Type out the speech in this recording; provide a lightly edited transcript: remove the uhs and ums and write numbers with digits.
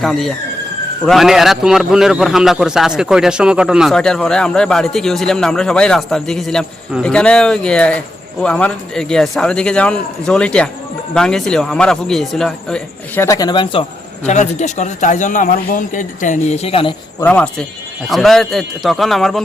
কাঁদিয়া ওরা। মানে এরা তোমার বোনের উপর হামলা করেছে। আজকে কয়টার সময় ঘটনা? 6টার পরে। আমরা বাড়িতে কেউ ছিলাম না, আমরা সবাই রাস্তার দিকে ছিলাম। এখানে ও আমার চারিদিকে যখন জলিটা ভাঙেছিল, আমার আপু গিয়েছিল, সেটা কেন ভাঙছ সেটা জিজ্ঞেস করছে, তাই জন্য আমার বোনকে টেনে নিয়ে সেখানে ওরা মারছে। আমরা তখন আমার বোন।